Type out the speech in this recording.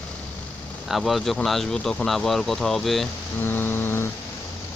আবার যখন আসবো তখন আবার কথা হবে।